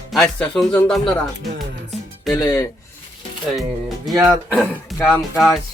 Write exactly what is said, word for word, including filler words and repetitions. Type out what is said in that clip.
আচ্ছা, শুনছেন তো আপনারা? তাহলে এই বিয়ার কাম কাজ।